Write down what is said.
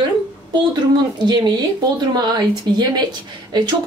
Bodrum'un yemeği, Bodrum'a ait bir yemek. Çok